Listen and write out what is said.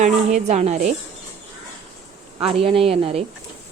आणि हे जाणार आहे, आर्य नाही येणार आहे.